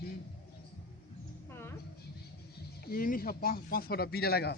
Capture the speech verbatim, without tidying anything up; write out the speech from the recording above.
হুম। হ্যাঁ। ইনি সব পাঁচ পাঁচ ছটা বিড়ে লাগা।